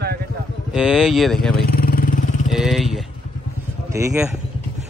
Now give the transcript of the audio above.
ये देखें भाई, ये ठीक है।